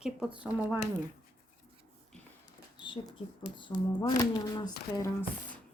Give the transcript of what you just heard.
Podsumowanie. Szybkie podsumowanie u nas teraz.